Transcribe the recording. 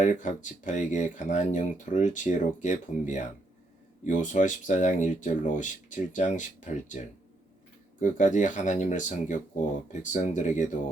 각 지파에게 가나안 영토를 지혜롭게 분배함. 요수아 14장 1절로 17장 18절. 끝까지 하나님을 섬겼고 백성들에게도